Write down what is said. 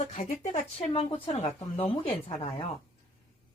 가격대가 79,000원 같으면 너무 괜찮아요.